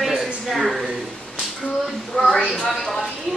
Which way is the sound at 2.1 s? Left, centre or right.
Centre.